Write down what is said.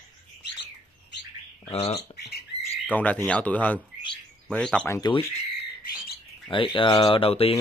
Con này thì nhỏ tuổi hơn, mới tập ăn chuối. Đấy, đầu tiên.